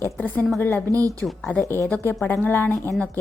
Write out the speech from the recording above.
എത്ര സിനിമകളിൽ അഭിനയിച്ചു, അത് ഏതൊക്കെ പടങ്ങളാണ് എന്നൊക്കെ.